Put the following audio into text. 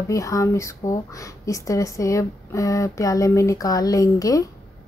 अभी हम इसको इस तरह से प्याले में निकाल लेंगे।